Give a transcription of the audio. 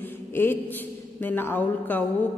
H, then owl का O।